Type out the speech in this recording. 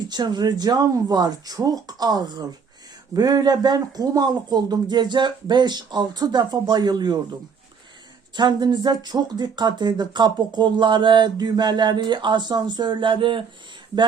İçin ricam var, çok ağır. Böyle ben komalık oldum. Gece 5-6 defa bayılıyordum. Kendinize çok dikkat edin. Kapı kolları, düğmeleri, asansörleri.